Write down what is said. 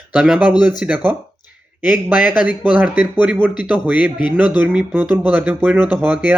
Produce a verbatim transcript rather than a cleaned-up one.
তো আমি আবার বলেছি, দেখো, এক বা একাধিক পদার্থের পরিবর্তিত হয়ে ভিন্ন ধর্মী নতুন পদার্থে পরিণত হওয়াকে।